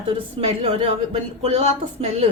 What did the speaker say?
ഒരു സ്മെല്ല്, ഒരു കൊള്ളാത്ത സ്മെല്ല്.